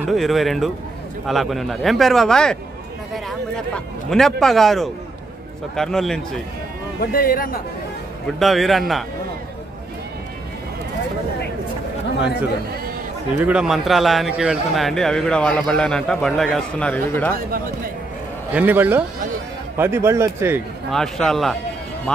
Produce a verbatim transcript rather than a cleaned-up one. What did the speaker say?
ఇరవై రెండు అలా కొని ఉన్నారు. ఏం పేరు బాబాయ్? మునెప్ప గారు. సో కర్నూలు నుంచి బుడ్డ వీరన్న. మంచిదండి. ఇవి కూడా మంత్రాలయానికి వెళ్తున్నాయండి. అవి కూడా వాళ్ళ బళ్ళేనంట, బళ్ళకి వేస్తున్నారు. ఇవి కూడా ఎన్ని బళ్ళు? పది బళ్ళు వచ్చాయి. మాషాల్లా.